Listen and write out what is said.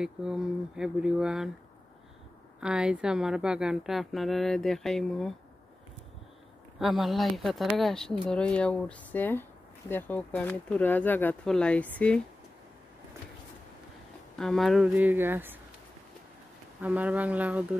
আলাইকুম এভরিওয়ান। আইজ আমার বাগানটা আপনারারে দেখাইমু। আমার লাই পাতার গাছ সুন্দর অইয়া উঠছে। দেখউক্কা, আমি থুড়া জাগাত ফলাইছি। আমার উরির গাছ, আমার বাংলা কদুর।